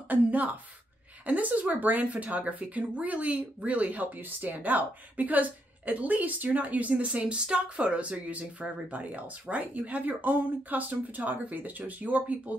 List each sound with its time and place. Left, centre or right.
0.1 s speech: right